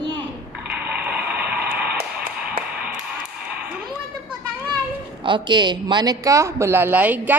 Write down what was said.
Semua tepuk tangan. Okey, manakah belalai gajah?